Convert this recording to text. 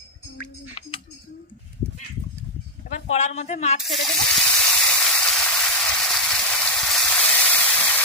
এবার কড়ার মধ্যে মাছ ছেড়ে দেবো।